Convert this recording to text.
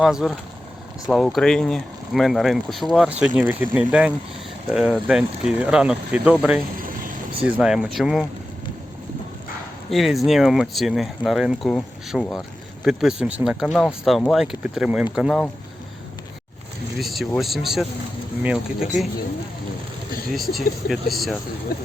Мазур. Слава Україні! Ми на ринку Шувар. Сьогодні вихідний день. День такий, ранок такий добрий. Всі знаємо чому. І відзнімемо ціни на ринку Шувар. Підписуємося на канал, ставимо лайки, підтримуємо канал. 280, мелкий такий. 250.